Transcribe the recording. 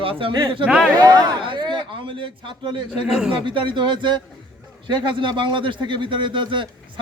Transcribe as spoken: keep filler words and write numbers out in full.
আছে আওয়ামী লীগের সাথে? আজকে আওয়ামী লীগ, ছাত্রলীগ, শেখ হাসিনা বিতাড়িত হয়েছে, শেখ হাসিনা বাংলাদেশ থেকে বিতাড়িত হয়েছে।